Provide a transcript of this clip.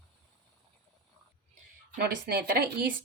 ನೋಡಿ ಸ್ನೇಹಿತರೆ, ಈ.